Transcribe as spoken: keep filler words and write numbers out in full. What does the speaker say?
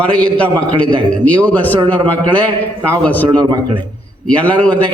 ಹೊರಗಿದ್ದ ಮಕ್ಕಳಿದ್ದಂಗೆ. ನೀವು ಬಸವಣ್ಣವ್ರ ಮಕ್ಕಳೇ, ನಾವು ಬಸವಣ್ಣವ್ರ ಮಕ್ಕಳೇ, ಎಲ್ಲರೂ ಒಂದೇ.